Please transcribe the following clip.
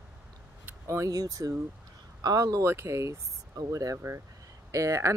on YouTube, all lowercase or whatever. And I